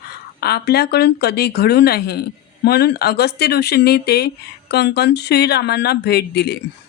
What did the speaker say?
आपल्याकडून कधी घडू नये म्हणून अगस्त्य ऋषींनी ते कंकण श्रीरामांना भेट दिले.